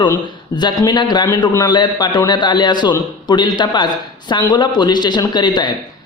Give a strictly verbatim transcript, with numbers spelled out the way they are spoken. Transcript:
जखमींना ग्रामीण रुग्णालयात पाठवण्यात आले असून पुढील तपास सांगोला पोलीस स्टेशन करीत आहेत.